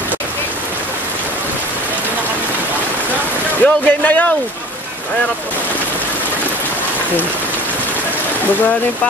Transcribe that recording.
Yo, game na yo! Ay, harap ko. Baba na yung pa.